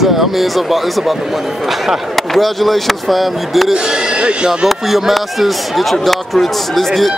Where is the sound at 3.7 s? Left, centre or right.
Right.